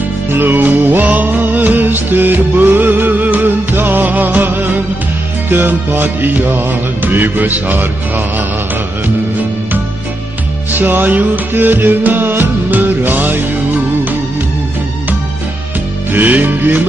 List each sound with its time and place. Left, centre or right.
0.3 s music: right
10.7 s music: right
16.1 s music: right